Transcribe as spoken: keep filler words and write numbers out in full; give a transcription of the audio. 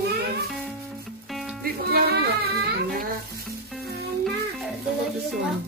Di pa klaro na. Ana. This one.